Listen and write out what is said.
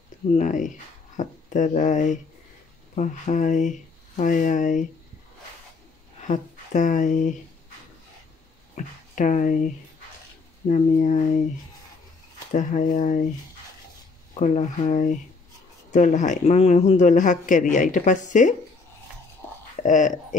3යි 4යි 5යි 6යි 7යි 8යි 9යි 10යි 11යි 12යි. මං මැහුම් 12ක් ඇරියා. ඊට පස්සේ.